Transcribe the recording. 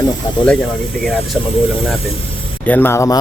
Ano, katulad niya, mabibigay natin sa magulang natin. Yan mga.